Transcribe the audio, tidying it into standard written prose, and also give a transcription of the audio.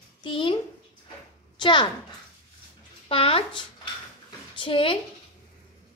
3, 4, 5, 6।